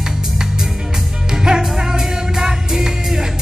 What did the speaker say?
And now you're not here.